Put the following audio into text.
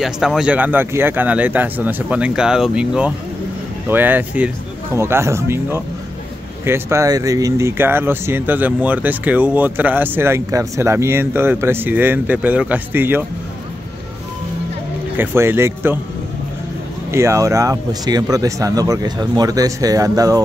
Ya estamos llegando aquí a Canaletas, donde se ponen cada domingo, lo voy a decir como cada domingo, que es para reivindicar los cientos de muertes que hubo tras el encarcelamiento del presidente Pedro Castillo, que fue electo, y ahora pues siguen protestando porque esas muertes se han dado